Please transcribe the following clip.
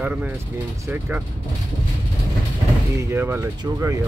Carne es bien seca y lleva lechuga, lleva.